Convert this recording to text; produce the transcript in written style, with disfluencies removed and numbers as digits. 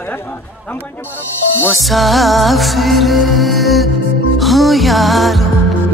मुसाफिर हूँ यारो।